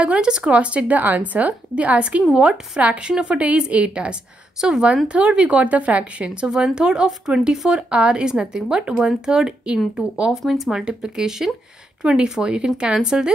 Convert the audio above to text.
I'm going to just cross check the answer. They're asking what fraction of a day is 8 hours. So 1/3 we got the fraction. So 1/3 of 24 hour is nothing but 1/3 into, off means multiplication, 24. You can cancel this.